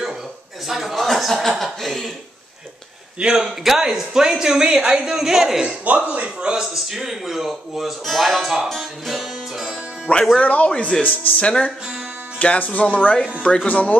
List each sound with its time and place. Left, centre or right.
0.7 s speech: centre
3.2 s speech: centre
5.9 s a man's voice: right; by 8.6 s centre
8.6 s music: centre
10.1 s speech: left